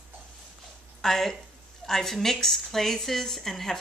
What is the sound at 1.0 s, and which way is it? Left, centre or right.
A woman's voice, centre.